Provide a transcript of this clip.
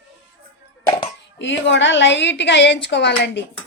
ఇవి కూడా లైట్గా వేయించుకోవాలండి.